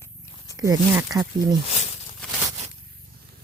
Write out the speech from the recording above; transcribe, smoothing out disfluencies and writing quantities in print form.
เกิดยากค่ะปีนี้